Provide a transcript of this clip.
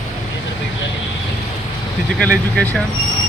Physical education.